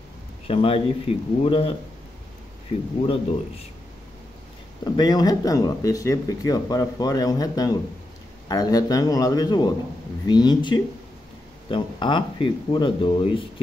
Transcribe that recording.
Chamar de figura 2. Também é um retângulo, ó. Perceba que aqui, ó, para fora é um retângulo. Área do retângulo, um lado vezes o outro. 20. Então, a figura 2, que